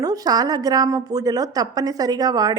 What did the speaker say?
సాలగ్రామ పూజలో తప్పనిసరిగా వాడే.